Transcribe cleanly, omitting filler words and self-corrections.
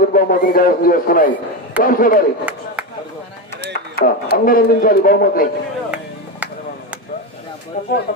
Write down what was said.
బహుమతిని కైవసం చేసుకున్నాయి. చూడాలి, అందరూ అందించాలి బహుమతిని.